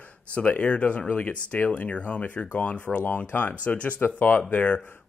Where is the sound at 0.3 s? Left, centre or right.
Left.